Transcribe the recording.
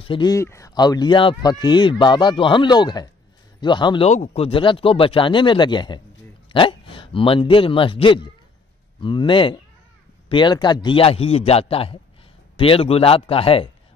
असली औलिया फकीर बाबा तो हम लोग हैं, जो हम लोग कुदरत को बचाने में लगे हैं। मंदिर मस्जिद में पेड़ का दिया ही जाता है, पेड़ गुलाब का है।